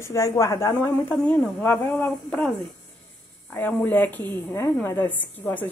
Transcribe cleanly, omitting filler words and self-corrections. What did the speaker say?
Esfriar e guardar não é muita minha, não. Lavar eu lavo com prazer. Aí a mulher que, né, não é das que gosta.